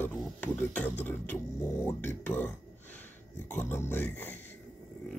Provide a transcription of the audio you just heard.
That will put the country into more deeper economic.